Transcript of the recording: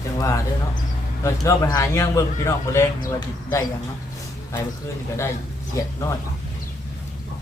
จังว่าเด้อเนาะ เราสิลองไปหาเยี่ยงเบิ่งพี่น้อง มื้อแลงนี่ว่าสิได้หยังเนาะ ไปเมื่อคืนนี่ก็ได้เขียดน้อย